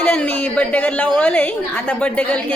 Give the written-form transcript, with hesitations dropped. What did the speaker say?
त्यांनी बड्डे गर्लला ओळखलंय. आता birthday girl.